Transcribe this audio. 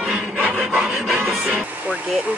We're getting